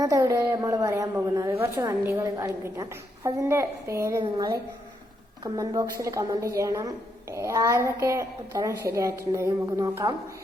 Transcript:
ഇന്നത്തെ വീഡിയോയിൽ നമ്മൾ പറയാൻ പോകുന്നത് കുറച്ച് വണ്ടികൾ കാണിക്കുന്ന അതിന്റെ പേര് നിങ്ങൾ കമൻറ്റ് ബോക്സിൽ കമൻറ്റ് ചെയ്യണം. ആരൊക്കെ ഉത്തരം ശരിയായിട്ടുണ്ട് നമുക്ക് നോക്കാം.